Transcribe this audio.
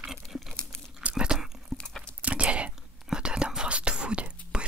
В этом деле, вот в этом фастфуде.